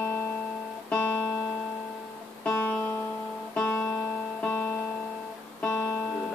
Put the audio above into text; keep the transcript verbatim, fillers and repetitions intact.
หรือ